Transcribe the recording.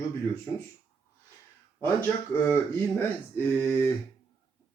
Biliyorsunuz. Ancak ivme